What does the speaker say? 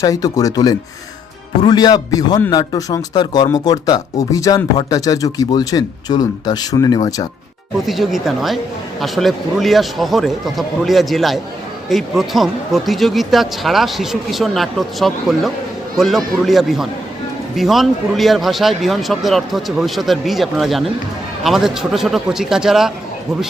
উৎসাহিত করে তোলেন। পুরুলিয়া বিহন নাট্য সংস্থার কর্মকর্তা অভিযান ভট্টাচার্য কি বলছেন, চলুন তা শুনে নেওয়া যাক। প্রতিযোগিতা নয়, আসলে পুরুলিয়া শহরে তথা পুরুলিয়া জেলায় এই প্রথম প্রতিযোগিতা ছাড়া শিশু কিশোর নাট্যোৎসব করল পুরুলিয়া বিহন। বিহন পুরুলিয়ার ভাষায় বিহন শব্দের অর্থ হচ্ছে ভবিষ্যতের বীজ, আপনারা জানেন। আমাদের ছোট ছোট কচিকাঁচারা ভবিষ্যৎ।